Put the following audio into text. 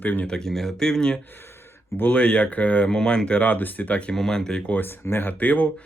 Так і негативні. Були як моменти радості, так і моменти якогось негативу.